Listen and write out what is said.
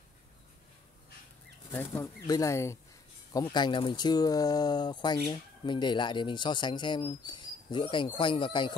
Đấy, còn bên này có một cành là mình chưa khoanh nhé, mình để lại để mình so sánh xem giữa cành khoanh và cành không.